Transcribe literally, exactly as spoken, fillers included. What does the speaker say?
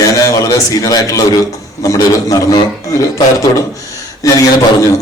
ഞാൻ വളരെ സീനിയർ ആയിട്ടുള്ള ഒരു നമ്മുടെ ഒരു നടനോ ഒരു താരത്തോടും ഞാനിങ്ങനെ പറഞ്ഞു.